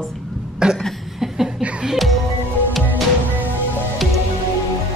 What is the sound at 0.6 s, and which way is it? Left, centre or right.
Speech, right.